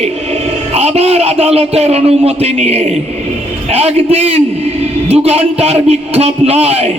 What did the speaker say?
আবার আদালতের অনুমতি নিয়ে একদিন 2 ঘন্টার বিক্ষোভ নয়।